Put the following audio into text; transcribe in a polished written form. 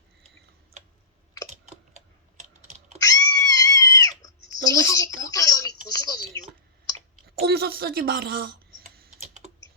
너무 제가 사실 구급타연이 고수거든요. 꼼수 쓰지 마라.